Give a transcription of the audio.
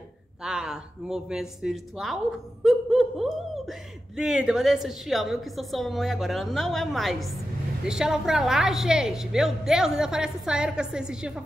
Tá no movimento espiritual. Linda, Vanessa, eu te amo. Eu que sou sua mamãe agora. Ela não é mais. Deixa ela pra lá, gente. Meu Deus, ainda parece essa Érica sensitiva.